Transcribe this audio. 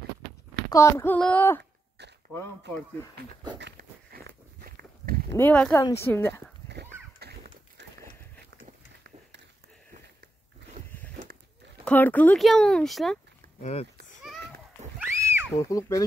Korkulu. Paramparça ettim. Bir bakalım şimdi. Korkuluk yamulmuş lan. Evet. Korkuluk beni.